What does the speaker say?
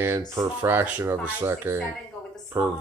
Per fraction of a second per.